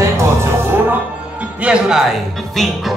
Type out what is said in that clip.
8, 1, 10 like, 5.